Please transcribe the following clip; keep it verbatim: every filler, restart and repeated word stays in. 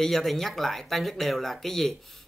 Bây giờ thầy nhắc lại tam giác đều là cái gì?